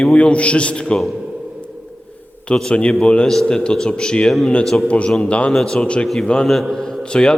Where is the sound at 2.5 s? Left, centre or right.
Centre.